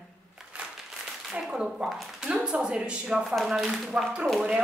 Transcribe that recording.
Eccolo qua. Non so se riuscirò a fare una 24 ore.